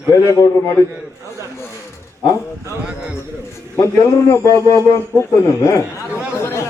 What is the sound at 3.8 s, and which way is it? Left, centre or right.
Speech, left.